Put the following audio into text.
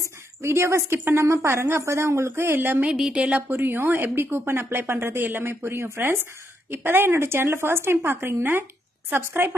வீடியோவை ஸ்கிப் பண்ணாமல் பாருங்கள், அப்போ தான் உங்களுக்கு எல்லாமே டீட்டெயிலாக புரியும். எப்படி கூப்பன் அப்ளை பண்ணுறது எல்லாமே புரியும் ஃப்ரெண்ட்ஸ். இப்போ தான் என்னோட சேனலை ஃபர்ஸ்ட் டைம் பார்க்குறீங்கன்னா சப்ஸ்கிரைப்.